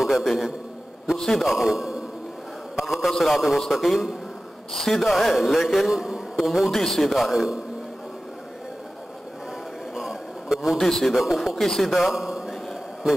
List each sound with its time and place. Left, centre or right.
0.0 s a man's voice: centre
9.9 s a sound: centre
10.8 s a man's voice: centre